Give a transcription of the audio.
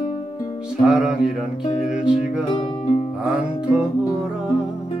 사랑이란 길지가 않더라.